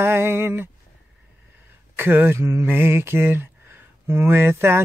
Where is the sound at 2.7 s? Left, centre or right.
Right.